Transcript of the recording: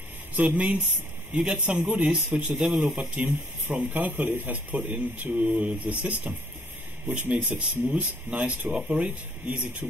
So it means you get some goodies which the developer team from Calculate has put into the system, which makes it smooth, nice to operate, easy to